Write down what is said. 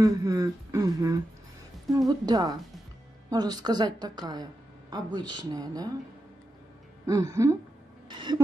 Угу. Ну вот да, можно сказать, такая обычная, да? Угу.